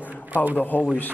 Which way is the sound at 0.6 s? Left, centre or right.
Left.